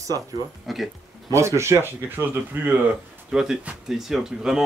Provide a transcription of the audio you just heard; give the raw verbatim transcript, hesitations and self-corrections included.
Ça, tu vois. Ok. Moi, ce que je cherche, c'est quelque chose de plus... Euh, tu vois, t'es, t'es ici un truc vraiment...